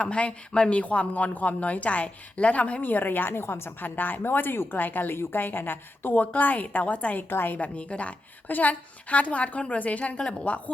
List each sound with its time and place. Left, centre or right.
0.0 s speech: left
2.8 s a woman's voice: left
3.8 s a woman's voice: left
4.7 s a woman's voice: left
6.3 s speech: left
7.2 s a woman's voice: left
7.5 s speech: left
8.4 s speech: left